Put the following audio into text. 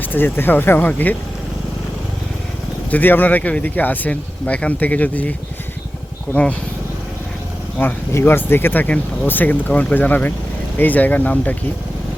যেতে হবে আমাকে। যদি আপনারা কেউ এদিকে আসেন বা এখান থেকে যদি কোনো আমার ভিউয়ার্স দেখে থাকেন, অবশ্যই কিন্তু কমেন্ট করে জানাবেন এই জায়গার নামটা কি।